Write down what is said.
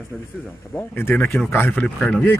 Na decisão, tá bom? Entrei aqui no carro e falei pro Carlão, e aí,